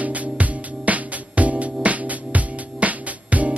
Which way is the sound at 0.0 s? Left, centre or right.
Right.